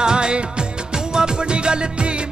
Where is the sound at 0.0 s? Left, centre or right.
Right.